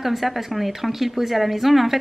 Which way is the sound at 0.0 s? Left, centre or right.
Centre.